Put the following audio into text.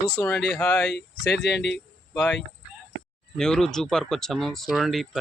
చూస్తుండండి. Hi, share చేయండి. Bye. Nehru zoo park వచ్చాము చూడండి.